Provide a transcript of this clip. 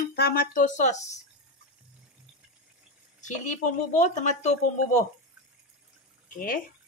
Tomato sauce. Cili pun bubuh, tomato pun bubuh. Okey.